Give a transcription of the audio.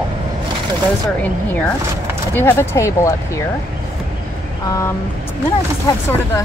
So those are in here. I do have a table up here. And then I just have sort of a